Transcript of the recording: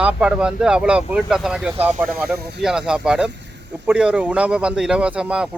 சாப்பாடு வந்து அவ்வளோ வீட்டில் சமைக்கிற சாப்பாடு மட்டும் ருசியான சாப்பாடு. இப்படி ஒரு உணவை வந்து இலவசமாக.